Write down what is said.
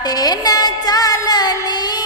वाटेन चालली.